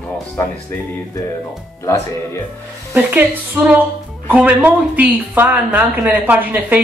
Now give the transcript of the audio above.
No, Stannis They Lived, no, la serie. Perché sono come molti fan anche nelle pagine.